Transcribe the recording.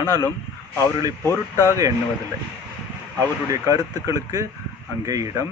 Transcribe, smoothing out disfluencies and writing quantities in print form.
ஆனாலும் அவர்களை பொருட்டாக எண்ணுவதில்லை. அவர்களுடைய கருத்துக்களுக்கு அங்கே இடம்.